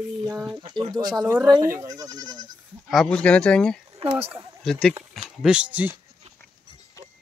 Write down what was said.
यहाँ 1-2 साल और रहेंगे। आप कुछ कहना चाहेंगे? नमस्कार। ऋतिक बिष्ट जी।